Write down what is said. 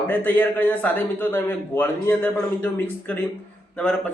Powder તૈયાર કરીને સાથે મિત્રો તમે ગોળની અંદર પણ મિત્રો મિક્સ કરી તમારે.